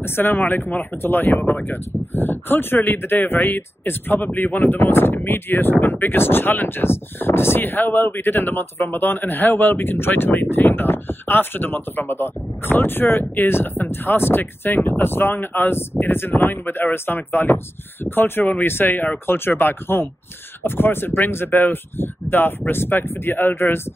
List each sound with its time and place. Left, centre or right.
0.0 s speech: left